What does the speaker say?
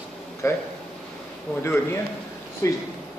Okay? What we do again, see.